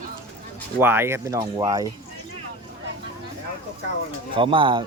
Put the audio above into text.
หวายครับพี่น้อง หวาย เขามา